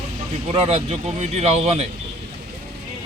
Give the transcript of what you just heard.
ত্রিপুরা রাজ্য কমিটির আহ্বানে।